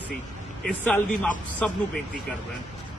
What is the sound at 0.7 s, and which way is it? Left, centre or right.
Speech, centre.